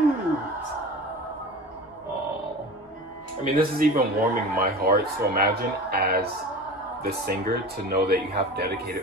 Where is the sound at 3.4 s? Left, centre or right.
Right.